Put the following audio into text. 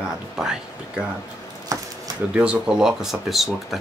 Obrigado, Pai. Obrigado. Meu Deus, eu coloco essa pessoa que está